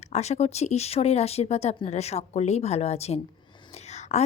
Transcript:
আশা করছি ঈশ্বরের আশীর্বাদে আপনারা সকলেই ভালো আছেন। আজ